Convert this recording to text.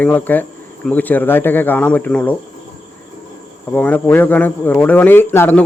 കാര്യങ്ങളൊക്കെ നമുക്ക് ചെറുതായിട്ടൊക്കെ കാണാൻ പറ്റുന്നുള്ളൂ. അപ്പോൾ അങ്ങനെ പോയി നോക്കുകയാണ്. റോഡ് പണി നടന്നു.